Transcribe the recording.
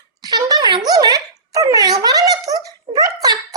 ঠান্ডা লাগে না তো মা এবার আমাকে ভোর 4টে।